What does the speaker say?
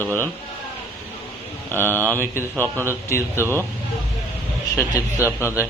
পারেন। আমি কিছু আপনাদের টিপস দেবো, সে টিপসে আপনারা।